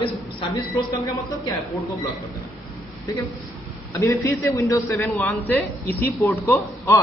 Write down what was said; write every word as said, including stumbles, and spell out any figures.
Service close करने का मतलब क्या है? पोर्ट को ब्लॉक कर देना, ठीक है। अभी मैं फिर से Windows seven one से इसी पोर्ट को।